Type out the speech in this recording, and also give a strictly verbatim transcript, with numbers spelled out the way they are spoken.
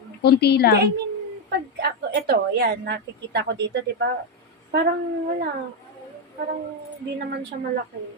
Hindi, Kunti lang. I mean, pag ako, ito, yan, nakikita ko dito, di ba? Parang wala. Parang di naman siya malaki.